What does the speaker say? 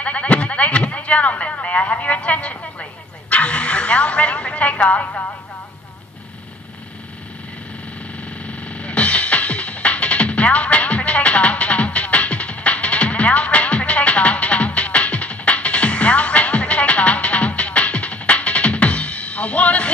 Ladies and gentlemen, may I have your attention, please? We're now ready for takeoff. Now ready for takeoff. Now ready for takeoff. Now ready for takeoff. I wanna.